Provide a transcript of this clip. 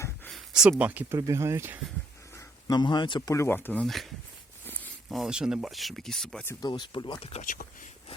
Собаки прибігають, намагаються полювати на них. Ну, але ще не бачу, щоб якійсь собаці вдалося полювати качку.